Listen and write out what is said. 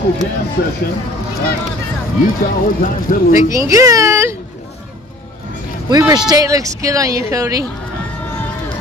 Jam session at Utah Old Time Fiddlers. Looking good. Weber State looks good on you, Cody.